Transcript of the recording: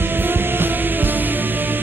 (no speech)